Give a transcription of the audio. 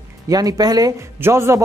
यानी पहले जॉर्ज।